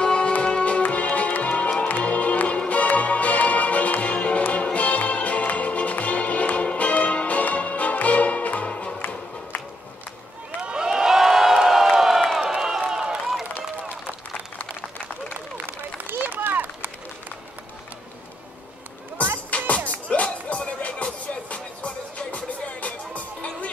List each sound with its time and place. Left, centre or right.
0.0 s music: centre
10.6 s a sound: centre
16.1 s run: right
19.5 s music: left